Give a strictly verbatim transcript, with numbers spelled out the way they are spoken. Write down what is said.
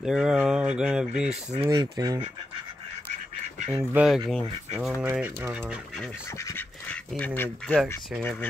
They're all gonna be sleeping and bugging all night long. Even the ducks are having.